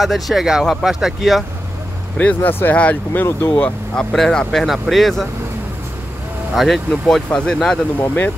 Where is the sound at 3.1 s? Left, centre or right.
Left.